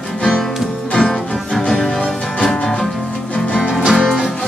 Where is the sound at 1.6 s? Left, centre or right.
Left.